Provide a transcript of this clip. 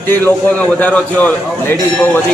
લોકોનો વધારો થયો, લેડીઝ બહુ વધી.